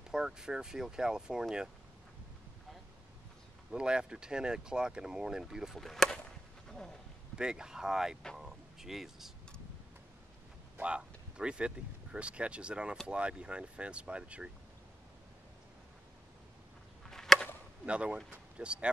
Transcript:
Park, Fairfield, California. A little after 10 o'clock in the morning, beautiful day. Big high bomb, Jesus. Wow, 350. Chris catches it on a fly behind a fence by the tree. Another one, just